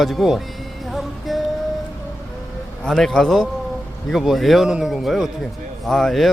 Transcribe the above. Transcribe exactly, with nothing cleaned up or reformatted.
가지고 안에 가서 이거 뭐 에어 놓는 건가요? 어떻게? 아, 에어.